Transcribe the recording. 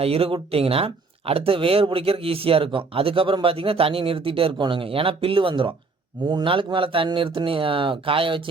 இருகுட்டிங்கன்னா அடுத்து வேர் பிடிக்கிறதுக்கு ஈஸியாக இருக்கும். அதுக்கப்புறம் பார்த்தீங்கன்னா தண்ணி நிறுத்திட்டே இருக்கணுங்க. ஏன்னா பில்லு வந்துடும். 3 நாளுக்கு மேலே தண்ணி நிறுத்தி காய வச்சு.